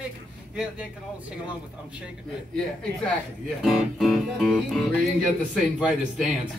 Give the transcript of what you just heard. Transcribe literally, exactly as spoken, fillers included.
Yeah, they can all sing along with I'm Shaking, right? Yeah, yeah, exactly, yeah. Where you can get the Saint Vitus dance.